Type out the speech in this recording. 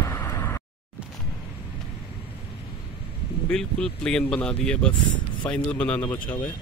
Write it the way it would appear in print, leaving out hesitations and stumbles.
बिल्कुल प्लेन बना दिया, बस फाइनल बनाना बचा हुआ है।